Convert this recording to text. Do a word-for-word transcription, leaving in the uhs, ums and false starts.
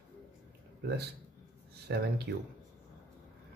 plus seven cube.